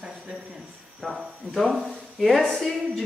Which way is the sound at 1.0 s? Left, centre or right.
Centre.